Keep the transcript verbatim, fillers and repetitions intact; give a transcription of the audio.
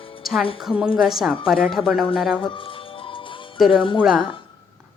छान खमंग असा पराठा बनवणार आहोत. तर मुळा.